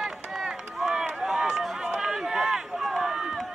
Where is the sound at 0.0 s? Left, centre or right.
Centre.